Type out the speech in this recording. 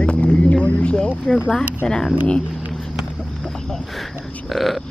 Are you enjoying yourself? You're laughing at me.